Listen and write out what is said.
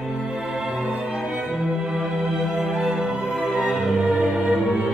(no speech)